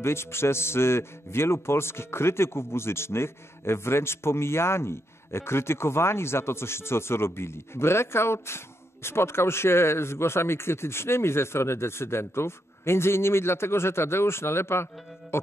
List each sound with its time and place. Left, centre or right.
0.0 s speech: left
15.3 s music: left